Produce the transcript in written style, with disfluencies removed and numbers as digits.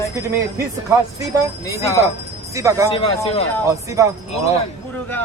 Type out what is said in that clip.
Excuse me, this car Siva? Siva. Siva가? Siva, Siva. 어, Siva. 어.